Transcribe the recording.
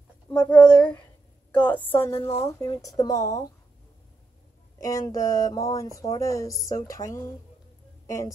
My brother got son-in-law. We went to the mall. And the mall in Florida is so tiny and